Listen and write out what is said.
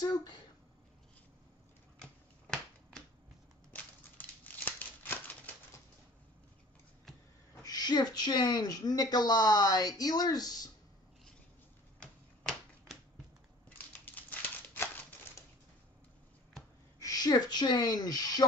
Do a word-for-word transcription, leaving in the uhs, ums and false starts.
Shift change, Nikolaj Ehlers. Shift change, Sean.